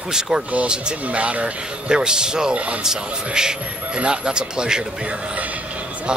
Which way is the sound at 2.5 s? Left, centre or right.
Right.